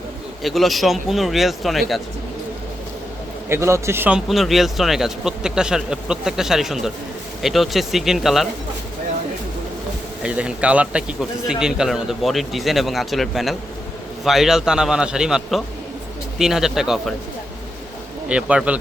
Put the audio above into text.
এগুলো সম্পূর্ণ রিয়েল স্টোনের কাজ। এগুলো হচ্ছে সম্পূর্ণ রিয়েল স্টোনের কাজ। প্রত্যেকটা শাড়ি সুন্দর। এটা হচ্ছে sea green colour. এই যে দেখেন কালারটা কি করছে, সি গ্রিন কালারের মধ্যে বডির ডিজাইন এবং আঁচলের প্যানেল। ভাইরাল তানাবানা শাড়ি মাত্র 3000 টাকা অফারে। এই পার্পল।